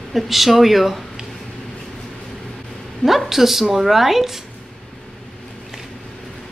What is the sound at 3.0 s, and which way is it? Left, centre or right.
Speech, centre.